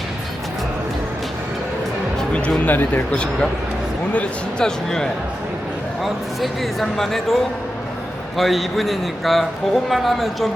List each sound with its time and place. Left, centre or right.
2.1 s music: centre
2.6 s a man's voice: centre